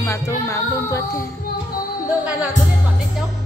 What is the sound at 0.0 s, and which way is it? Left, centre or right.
Music, centre.